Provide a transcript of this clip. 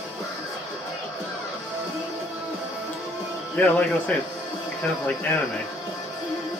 Yeah, like I was saying, kind of like anime.